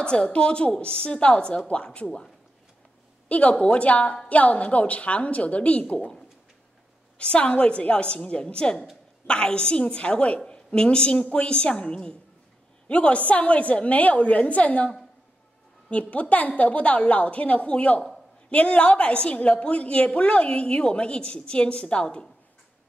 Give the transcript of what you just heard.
者多助，失道者寡助啊！一个国家要能够长久的立国，上位者要行仁政，百姓才会民心归向于你。如果上位者没有仁政呢，你不但得不到老天的护佑，连老百姓也不乐于与我们一起坚持到底。